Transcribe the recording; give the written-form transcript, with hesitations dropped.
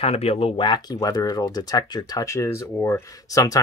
Kind of be a little wacky whether it'll detect your touches or sometimes.